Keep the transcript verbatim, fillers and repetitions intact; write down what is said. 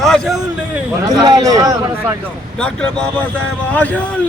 ఆశయాల్ని, డాక్టర్ బాబాసాహెబ్ ఆశయాల్ని.